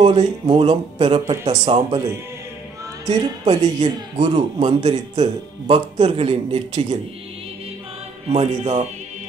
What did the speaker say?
ஓலை மூலம் பெறப்பட்ட சாம்பலை திருப்பலியில் குரு மந்திரித்து பக்தர்களின் நெற்றியில் மனிதா.